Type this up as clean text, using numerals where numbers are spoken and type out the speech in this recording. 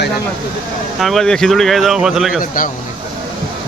আমি আজকে খিচুড়ি খাই যাবো ফয়সালের কাছে।